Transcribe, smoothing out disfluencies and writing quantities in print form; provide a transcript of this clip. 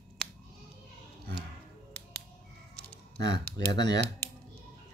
Nah, kelihatan ya.